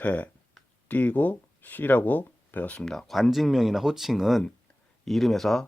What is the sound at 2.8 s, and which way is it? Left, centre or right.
Speech, centre.